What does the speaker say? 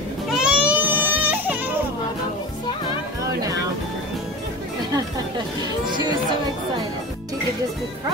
Oh no. She was so excited. She could just be crying.